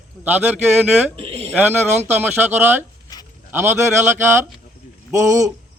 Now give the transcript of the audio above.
তাদেরকে এনে এখানে রং তামাশা করায়। আমাদের এলাকার বহু